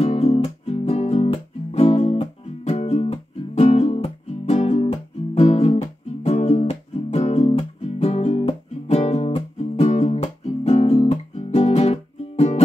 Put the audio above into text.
(no speech)